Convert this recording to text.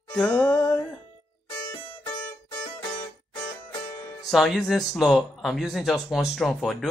Do. So I'm using slow. I'm using just one strum for do.